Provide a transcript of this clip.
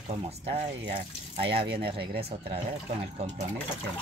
Cómo está y allá viene de regreso otra vez con el compromiso que.